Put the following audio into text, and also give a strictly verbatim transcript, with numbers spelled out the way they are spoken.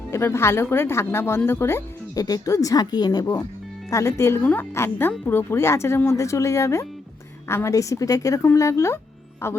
এবার ভালো করে ঢাকনা বন্ধ করে এটা একটু ঝাঁকিয়ে নেব, তাহলে তেলগুলো একদম পুরোপুরি আচারের মধ্যে চলে যাবে। আমার রেসিপিটা কীরকম লাগলো?